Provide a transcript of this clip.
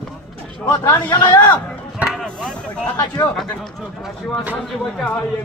او، ترٛاونہٕ یَلَے، ہا۔